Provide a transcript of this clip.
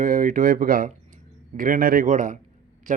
ఇటువైపుగా greenery కూడా.